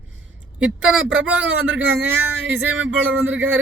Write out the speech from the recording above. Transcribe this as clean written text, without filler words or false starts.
இத்தனை பிரபலங்கள் வந்திருக்காங்க, இசையமைப்பாளர் வந்திருக்காரு.